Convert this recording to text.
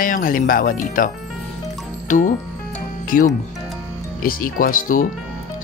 Tayong halimbawa dito. 2 cube is equals to